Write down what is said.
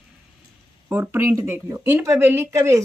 और प्रिंट देख लो, इन पे भी लिख के भेज।